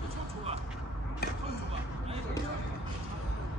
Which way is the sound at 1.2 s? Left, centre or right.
Left.